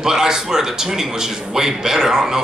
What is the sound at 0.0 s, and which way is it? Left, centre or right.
A man's voice, centre.